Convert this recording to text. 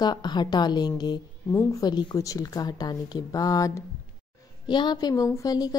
हटा लेंगे। मूंगफली को छिलका हटाने के बाद यहाँ पे मूंगफली का